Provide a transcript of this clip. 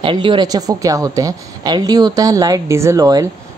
LD और HFO क्या होते हैं? LD होता है light diesel oil.